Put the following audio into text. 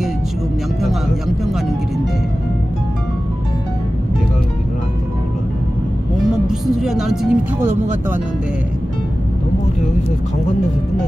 지금 양평 가는 길인데. 내가 알기로는 안 되는 걸로 알고. 엄마 무슨 소리야? 나는 지금 이미 타고 넘어갔다 왔는데. 넘어도 여기서 강 건너서 끝나.